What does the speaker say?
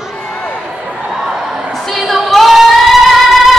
See the world.